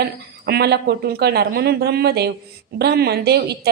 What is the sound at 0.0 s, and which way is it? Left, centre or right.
A woman's voice, right.